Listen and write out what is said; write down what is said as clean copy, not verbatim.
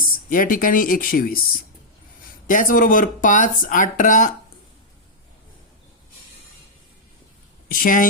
या ठिकाणी 120. त्याचबरोबर 5 18 86.